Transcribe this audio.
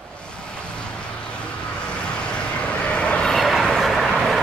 (no speech)